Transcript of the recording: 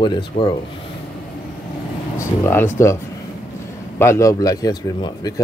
In this world. See a lot of stuff. But I love Black History Month because